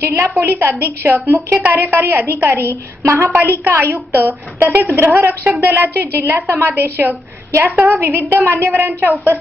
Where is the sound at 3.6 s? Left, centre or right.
Right.